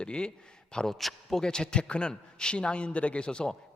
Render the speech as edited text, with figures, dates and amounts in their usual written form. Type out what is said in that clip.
바로 축복의 재테크는 신앙인들에게 있어서.